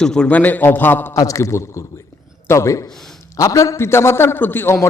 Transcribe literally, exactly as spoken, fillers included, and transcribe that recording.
পরিমাণে অভাব আজকে বোধ করবে। তবে আপনার পিতামাতার প্রতি অমর।